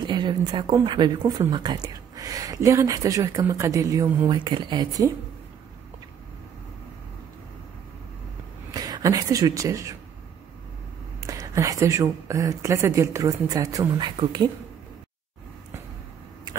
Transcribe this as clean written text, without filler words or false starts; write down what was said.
الإعجاب نتاعكم. مرحبا بكم في المقادير. اللي غنحتاجوه كمقادير اليوم هو كالآتي. غنحتاجو الدجاج، غنحتاجو 3 ديال الدروس نتاع الثومه محكوكين.